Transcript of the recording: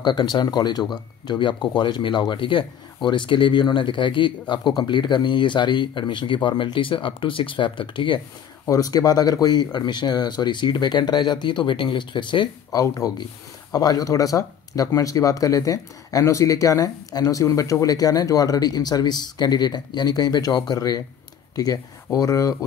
आपका concern college होगा, जो भी आपको कॉलेज मिला होगा, ठीक है। और इसके लिए भी उन्होंने लिखा है कि आपको कंप्लीट करनी है ये सारी एडमिशन की formalities up to 6 Feb तक, ठीक है। और उसके बाद अगर कोई admission sorry seat vacant रह जाती है तो वेटिंग लिस्ट फिर से आउट होगी। अब आज थोड़ा सा डॉक्यूमेंट्स की बात कर लेते हैं। एनओसी लेके आना है। एनओसी उन बच्चों को लेके आना है जो already in service candidate हैं, यानी कहीं पे जॉब कर रहे हैं, ठीक है। और